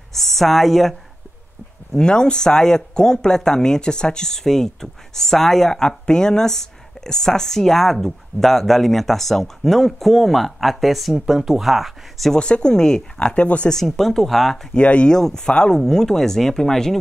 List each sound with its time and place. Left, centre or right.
0.1 s a woman's voice: centre
2.0 s speech: centre
12.4 s speech: centre
13.7 s speech: centre
14.7 s speech: left
15.0 s speech: centre